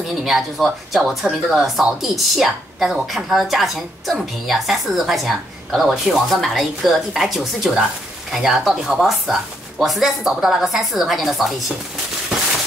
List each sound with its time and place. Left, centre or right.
0.2 s a woman's voice: centre